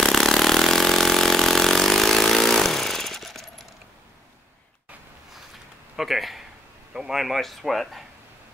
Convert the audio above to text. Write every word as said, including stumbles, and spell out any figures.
Okay, don't mind my sweat.